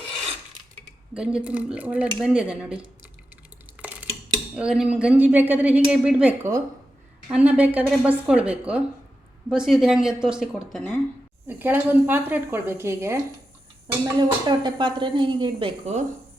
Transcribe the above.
ಗಂಜಿ ತುಂಬ ಒಳ್ಳೇದು ಬಂದಿದೆ ನೋಡಿ. ಇವಾಗ ನಿಮ್ಗೆ ಗಂಜಿ ಬೇಕಾದರೆ ಹೀಗೆ ಬಿಡಬೇಕು, ಅನ್ನ ಬೇಕಾದರೆ ಬಸ್ಕೊಳ್ಬೇಕು. ಬಸಿದು ಹೇಗೆ ತೋರಿಸಿ ಕೊಡ್ತೇನೆ. ಕೆಳಗೊಂದು ಪಾತ್ರೆ ಇಟ್ಕೊಳ್ಬೇಕು ಹೀಗೆ, ಅದ್ಮೇಲೆ ಹೊಟ್ಟೆ ಹೊಟ್ಟೆ ಪಾತ್ರೆನ ಹೀಗೆ ಇಡಬೇಕು.